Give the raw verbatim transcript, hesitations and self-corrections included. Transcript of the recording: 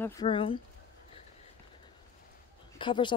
Enough room. Covers